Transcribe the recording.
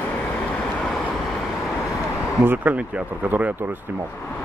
Музыкальный театр, который я тоже снимал.